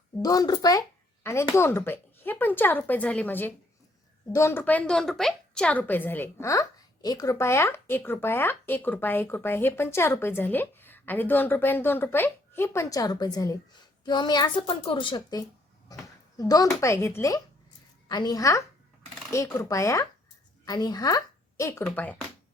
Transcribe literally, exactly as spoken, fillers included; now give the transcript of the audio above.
दोन रुपये आणि दोन रुपये हे पण चार रुपये झाले माझे. दोन रुपये आणि दोन रुपये चार रुपये झाले. हां, एक रुपया, एक रुपया, एक रुपया, एक रुपया हे पण चार रुपये झाले आणि दोन रुपये आणि दोन रुपये हे पण चार रुपये झाले. किंवा मी असं पण करू शकते, दोन रुपये घेतले आणि हा एक रुपया आणि हा एक रुपया.